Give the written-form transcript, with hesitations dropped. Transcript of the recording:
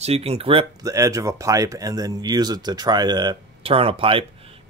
So you can grip the edge of a pipe and then use it to try to turn a pipe.